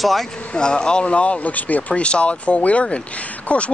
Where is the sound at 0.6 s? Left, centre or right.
Left.